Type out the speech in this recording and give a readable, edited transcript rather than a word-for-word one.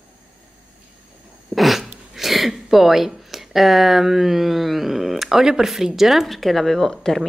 Poi olio per friggere, perché l'avevo terminato.